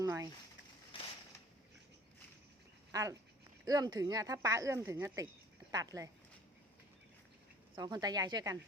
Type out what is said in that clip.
หน่อย อ่ะเอื้อมถึงอ่ะ ถ้าป้าเอื้อมถึงอ่ะติดตัดเลย สองคนตายายช่วยกัน